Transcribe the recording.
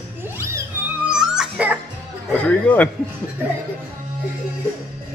Where are you going?